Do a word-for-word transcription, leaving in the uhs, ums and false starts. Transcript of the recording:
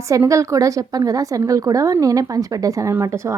శనగలు కూడా చెప్పాను కదా, శనగలు కూడా నేనే పంచిపెట్టేశాను అనమాట. సో.